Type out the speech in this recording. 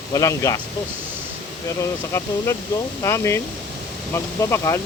Walang gastos. Pero sa katulad ko, namin, magbabakal.